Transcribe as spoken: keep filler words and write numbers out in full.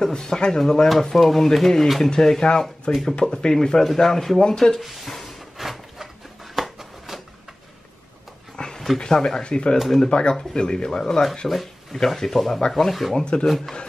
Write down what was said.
Look at the size of the layer of foam under here you can take out, so you could put the Fimi further down if you wanted. You could have it actually further in the bag. I'll probably leave it like that actually. You could actually put that back on if you wanted and